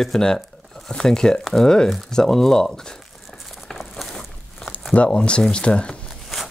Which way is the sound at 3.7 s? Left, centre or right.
Centre.